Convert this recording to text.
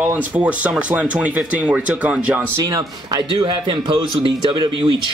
Rollins for SummerSlam 2015, where he took on John Cena. I do have him posed with the WWE.